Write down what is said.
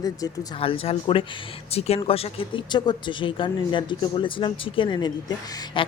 যেটু ঝাল ঝাল করে চিকেন কষা খেতে ইচ্ছে করছে, সেই কারণে নীলাদ্রিকে বলেছিলাম চিকেন এনে দিতে।